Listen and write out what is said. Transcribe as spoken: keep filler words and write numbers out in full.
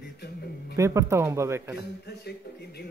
Paper ತಗೊಂಬ ಬೇಕಾದ್ರೆ.